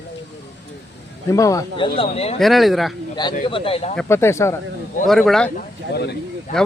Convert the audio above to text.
ನಿಮ್ಮವ ಏನು ಹೇಳಿದ್ರ? 75,000. ಹೋರಿಗಳ ಯಾವ?